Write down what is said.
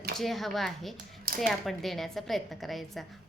जे हवं आहे ते आपण देण्याचा प्रयत्न करायचा.